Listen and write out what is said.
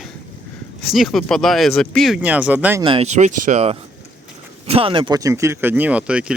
Сніг випадає за півдня, за день навіть швидше, а тане потім кілька днів, а то й кілька.